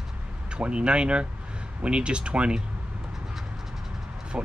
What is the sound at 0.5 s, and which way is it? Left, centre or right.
Speech, right.